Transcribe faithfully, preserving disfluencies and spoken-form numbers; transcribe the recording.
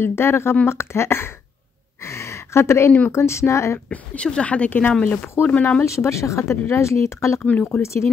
الدار غمقتها، خاطر اني ما كنتش نا... شفتوا حتى كي نعمل بخور ما نعملش برشا، خاطر الراجل يتقلق منه، يقولوا سيرين.